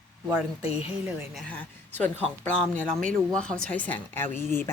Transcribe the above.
Warranty ให้เลยนะคะ ส่วนของปลอมเนี่ยเราไม่รู้ว่าเขาใช้แสง LED.